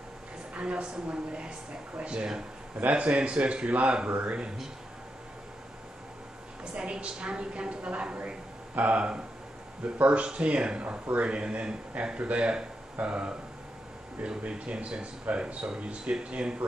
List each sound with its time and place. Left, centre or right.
0.6 s speech: right
6.6 s speech: centre